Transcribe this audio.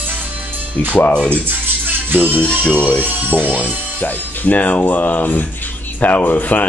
Equality, Builder's Joy, Born, Dice. Now, Power of